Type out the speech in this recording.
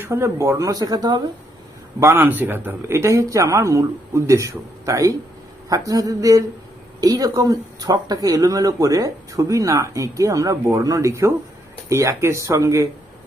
হলে বর্ণ শেখাতে হবে, বানান শেখাতে হবে, এটাই হচ্ছে আমার মূল উদ্দেশ্য। তাই ছাত্রছাত্রীদের এইরকম ছকটাকে এলোমেলো করে ছবি না এঁকে আমরা বর্ণ লিখেও এই একের সঙ্গে